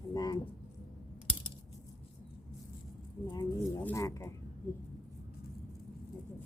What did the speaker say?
นาง นางนี่เหนียวมากค่ะนี่